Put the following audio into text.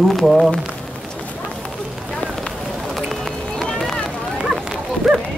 Super.